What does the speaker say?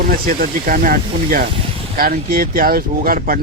शेताची कामे आटपून घ्या, कारण की त्यावेळेस उघाड पडणार.